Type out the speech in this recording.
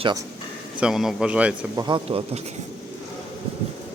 Час. Це воно вважається багато, а так.